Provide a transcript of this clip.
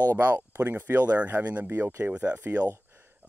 All about putting a feel there and having them be okay with that feel.